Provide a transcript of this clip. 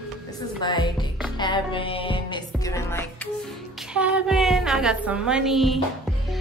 This is like cabin. It's giving like cabin. I got some money.